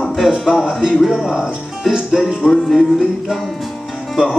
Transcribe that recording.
Passed by, he realized his days were nearly done. The